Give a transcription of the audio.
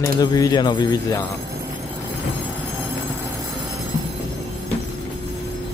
连着 PV 电脑 PV 这样。